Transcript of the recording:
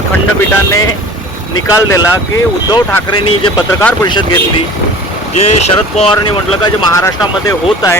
खंडपीठाने निकाल दिला की उद्धव ठाकरेंनी जे पत्रकार परिषद घेतली, जे शरद पवारांनी म्हटलं का जे महाराष्ट्रामध्ये होत आहे.